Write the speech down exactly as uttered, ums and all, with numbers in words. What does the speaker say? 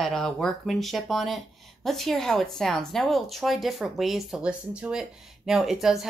That uh, workmanship on it. Let's hear how it sounds. Now we'll try different ways to listen to it. Now it does have